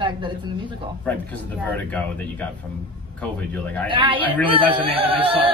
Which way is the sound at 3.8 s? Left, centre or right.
Centre.